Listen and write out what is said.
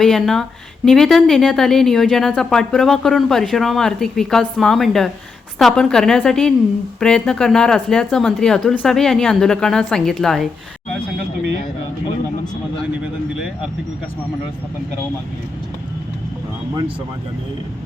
यांना निवेदन देण्यात आले. नियोजनाचा पाठपुरावा करून परशुराम आर्थिक विकास महामंडळ स्थापन करण्यासाठी प्रयत्न करणार असल्याचं मंत्री अतुल सावे यांनी आंदोलकांना सांगितलं आहे. काय सांगाल तुम्ही? तुम्हाला ब्राह्मण समाजाने निवेदन दिले, आर्थिक विकास महामंडळ स्थापन करावं, मागणी आहे तुमची. ब्राह्मण समाजाने.